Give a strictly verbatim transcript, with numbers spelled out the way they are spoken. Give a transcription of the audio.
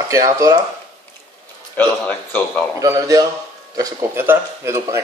Akinátora. Jo, to jsem taky koukal, no. Kdo neviděl, tak se koukněte, je to úplně.